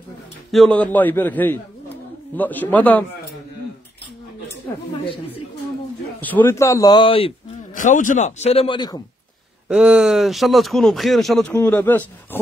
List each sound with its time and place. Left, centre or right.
0.5 s a man's voice: centre
5.0 s speech: left
6.2 s speech: centre
9.7 s speech: centre